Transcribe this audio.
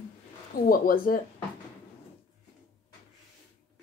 What was it?